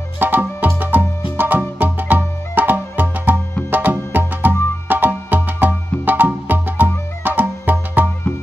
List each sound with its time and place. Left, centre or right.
0.2 s music: right